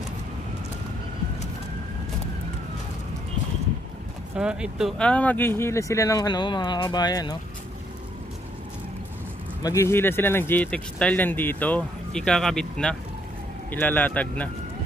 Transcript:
Ito, maghihila sila ng ano, mga kabayan, no? Maghihila sila ng geotextile nandito. Ikakabit na. Ilalatag na.